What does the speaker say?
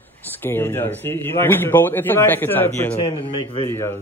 Scary. He does. He likes to, it's like Beckett's idea. Pretend and make videos.